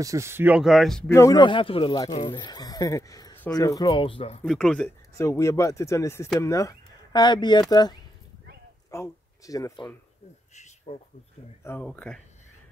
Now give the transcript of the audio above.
This is your guys' business. No, we don't have to put a lock in there. So you close that. We close it. So we're about to turn the system now. Hi, Beata. Oh, she's on the phone. She spoke with me. Oh, okay.